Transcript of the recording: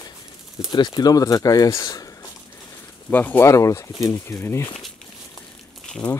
De 3 kilómetros acá ya es bajo árboles que tiene que venir, ¿no?